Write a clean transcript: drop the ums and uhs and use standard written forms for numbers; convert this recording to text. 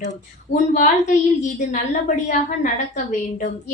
உன் வாழ்க்கையில் இது நல்லபடியாக நடக்க வேண்டும்.